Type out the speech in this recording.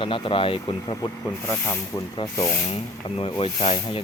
ตนตรัย คุณพระพุทธ คุณพระธรรม คุณพระสงฆ์ อำนวยอวยชัยให้